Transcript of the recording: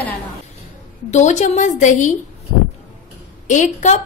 बनाना। 2 चम्मच दही, 1 कप।